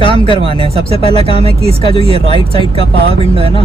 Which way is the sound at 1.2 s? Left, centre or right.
Centre.